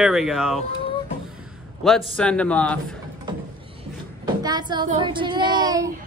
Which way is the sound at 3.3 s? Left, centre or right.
Centre.